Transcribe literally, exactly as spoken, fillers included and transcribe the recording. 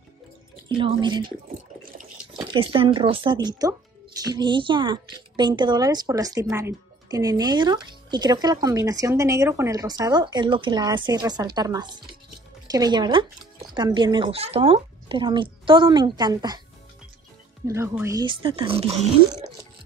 Y luego miren, está en rosadito. ¡Qué bella! veinte dólares por la Steve Madden. Tiene negro y creo que la combinación de negro con el rosado es lo que la hace resaltar más. Qué bella, ¿verdad? También me gustó, pero a mí todo me encanta. Y luego esta también.